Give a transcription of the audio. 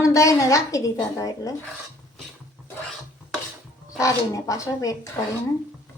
દહીંને રાખી દીધા હતા એટલે સારીને પાછો પેક કરીને.